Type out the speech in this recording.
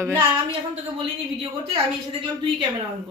না, আমি এখন তোকে বলিনি ভিডিও করতে, আমি এসে দেখলাম তুই ক্যামেরা অন।